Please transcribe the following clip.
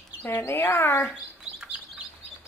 There they are.